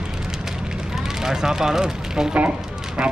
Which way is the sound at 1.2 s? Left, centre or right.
Centre.